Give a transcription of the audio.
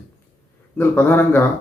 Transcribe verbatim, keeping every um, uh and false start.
ఇందులో ప్రధానంగా.